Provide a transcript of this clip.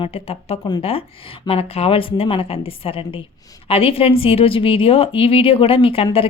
అంటే తప్పకుండా మనకు కావాల్సిందే మనకు అందిస్తారండి. అది ఫ్రెండ్స్ ఈరోజు వీడియో. ఈ వీడియో కూడా మీకు అందరికీ.